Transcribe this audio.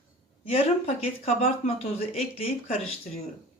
Yarım paket kabartma tozu ekleyip karıştırıyorum.